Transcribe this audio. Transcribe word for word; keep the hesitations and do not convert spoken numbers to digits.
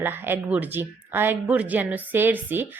Egg bhurji, ಆ egg ಬುರ್ಜಿಯನ್ನು ಸೇರಿಸಿ.